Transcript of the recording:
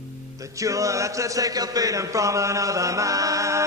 That you'll have to take your freedom from another man.